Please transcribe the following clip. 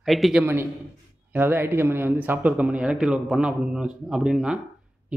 IT company, அதாவது IT company வந்து software company electrical work பண்ணோம் அப்படின்னா.